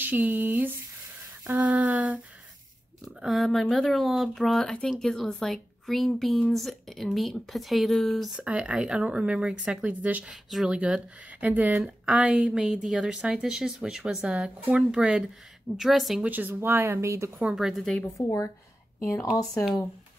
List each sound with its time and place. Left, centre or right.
0.0 s speech: right
3.1 s speech: centre
8.4 s speech: centre
10.3 s speech: centre
16.2 s speech: right
17.6 s speech: centre
18.2 s a woman's voice: left
18.9 s speech: left